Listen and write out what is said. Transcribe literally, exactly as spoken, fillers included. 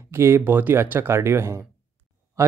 कि ये बहुत ही अच्छा कार्डियो है।